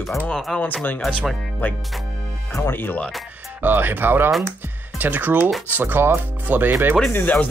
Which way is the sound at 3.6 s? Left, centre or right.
Right.